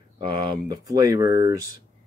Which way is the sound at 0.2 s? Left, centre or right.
Centre.